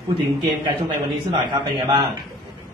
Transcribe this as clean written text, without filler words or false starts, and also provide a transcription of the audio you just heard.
พูดถึงเกมการชกในวันนี้สักหน่อยครับเป็นไงบ้าง